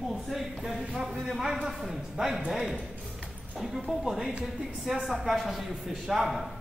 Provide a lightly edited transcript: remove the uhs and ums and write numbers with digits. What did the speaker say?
Conceito que a gente vai aprender mais na frente, da ideia de que o componente ele tem que ser essa caixa meio fechada.